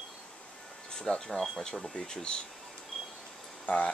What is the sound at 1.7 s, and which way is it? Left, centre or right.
Speech, centre.